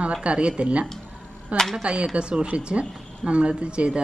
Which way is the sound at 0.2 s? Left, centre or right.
Right.